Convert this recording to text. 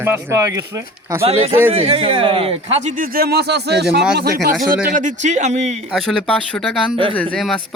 মাছ পাওয়া গেছে। আসলে এই যে খাঁচিতে যে মাছ আছে সব এই যে মাছ দেখেন, মাছ আমি 5000 টাকা দিচ্ছি আমি। আসলে 500 টাকা আন্দাজে যে মাছ।